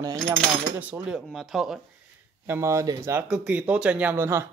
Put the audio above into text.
Này anh em nào lấy được số lượng mà thợ ấy, em để giá cực kỳ tốt cho anh em luôn ha.